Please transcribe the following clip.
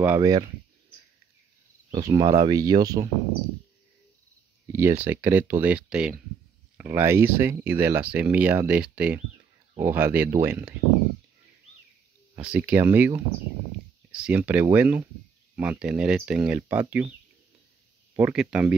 Va a ver los maravillosos y el secreto de este raíces y de la semilla de este hoja de duende. Así que, amigos, siempre bueno mantener este en el patio, porque también.